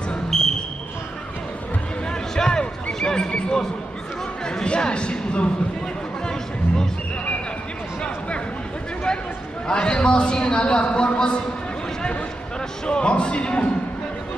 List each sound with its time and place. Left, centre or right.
0.3 s basketball bounce: centre
2.0 s a sound: centre
4.5 s a man's voice: left
9.7 s a man's voice: left
12.8 s a man's voice: left